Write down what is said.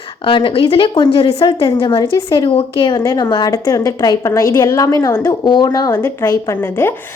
இதுலேயே கொஞ்சம் ரிசல்ட் தெரிஞ்ச மாதிரி இருந்துச்சு. சரி ஓகே வந்து நம்ம அடுத்து வந்து ட்ரை பண்ணலாம். இது எல்லாமே நான் வந்து ஓனாக வந்து ட்ரை பண்ணது.